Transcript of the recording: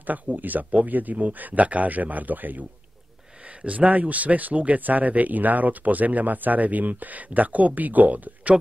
Hatahu i zapovjedi mu da kaže Mardoheju: Znaju sve sluge careve i narod po zemljama carevim, da ko bi god, čovjek